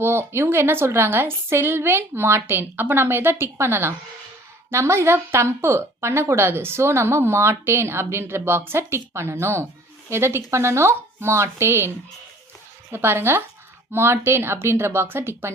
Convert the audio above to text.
இவங்க என்ன சொல்கிறாங்க? செல்வேன், மாட்டேன். அப்போ நம்ம எதை டிக் பண்ணலாம்? நம்ம இதை தப்பு பண்ணக்கூடாது. ஸோ நம்ம மாட்டேன் அப்படின்ற பாக்ஸை டிக் பண்ணணும். எதை டிக் பண்ணணும்? மாட்டேன். இதை பாருங்கள், மாட்டேன் அப்படின்ற பாக்ஸை டிக் பண்ணி.